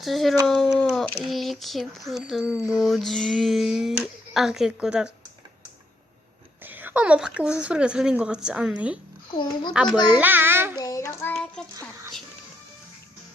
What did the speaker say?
싫어. 이 기분은 뭐지? 아, 개꼬닥. 어머, 밖에 무슨 소리가 들린 것 같지 않니? 공부도 아, 몰라. 내려가야겠다.